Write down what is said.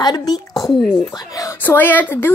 How to be cool. So all you have to do